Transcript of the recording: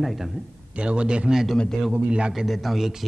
Item है। तेरे को देखना है तो मैं तेरे को भी ला के देता हूँ एक।